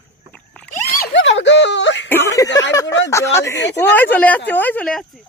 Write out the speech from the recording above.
ওই চলে যাচ্ছে, ওই চলে যাচ্ছে।